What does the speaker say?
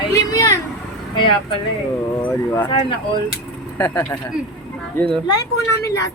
Claim mo yan. Kaya pala eh. Oo, di ba? Sana all. Yun oh. Lahi po namin lahat.